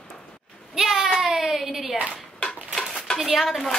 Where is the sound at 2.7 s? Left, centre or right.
Centre.